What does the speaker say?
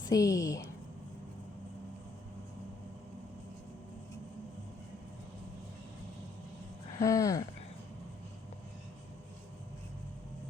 4 5